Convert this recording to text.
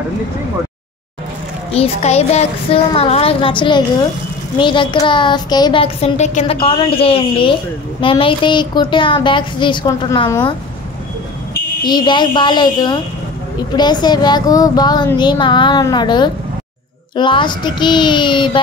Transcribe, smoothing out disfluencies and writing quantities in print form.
ఈ sky bags మా నాన్నకి నచ్చలేదు. మీ దగ్గర స్కై బ్యాగ్స్ ఉంటే కింద కామెంట్ చేయండి. మేమైతే ఈ కుట్టి బ్యాగ్స్ తీసుకుంటున్నాము. ఈ బ్యాగ్ బాగాలేదు, ఇప్పుడు వేసే బ్యాగు బాగుంది మా నాన్న అన్నాడు. లాస్ట్కి.